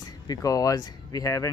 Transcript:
Because we haven't.